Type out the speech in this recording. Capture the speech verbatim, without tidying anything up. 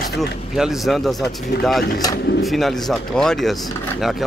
Realizando as atividades finalizatórias, né, aquela